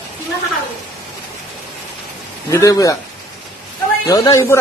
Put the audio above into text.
Gitu ya, Bu ya. Ya udah, Ibu.